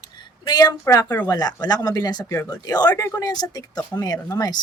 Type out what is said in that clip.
Graham cracker, wala. Wala akong mabilihan sa Puregold. I-order ko na yan sa TikTok kung meron. Mamaya.